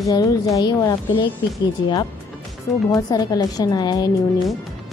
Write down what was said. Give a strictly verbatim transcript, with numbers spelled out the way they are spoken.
ज़रूर जाइए और आपके लिए एक पिक कीजिए आप। सो, बहुत सारे कलेक्शन आया है न्यू न्यू।